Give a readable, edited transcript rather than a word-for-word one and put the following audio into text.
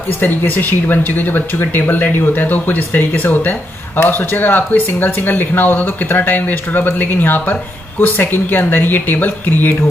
इस तरीके से शीट बन चुकी है। जो बच्चों के टेबल रेडी होते हैं तो कुछ इस तरीके से होते हैं। अब आप सोचिए अगर आपको ये सिंगल सिंगल लिखना होता तो कितना टाइम वेस्ट होता, बट लेकिन यहाँ पर कुछ सेकंड के अंदर ही ये टेबल क्रिएट हो।